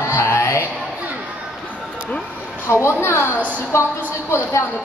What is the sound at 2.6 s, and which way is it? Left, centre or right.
Speech, left.